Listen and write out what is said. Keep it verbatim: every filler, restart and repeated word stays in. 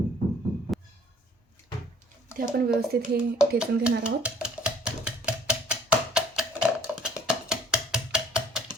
इथे आपण व्यवस्थित हे ठेचून घेणार आहोत.